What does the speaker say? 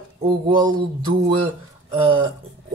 O golo do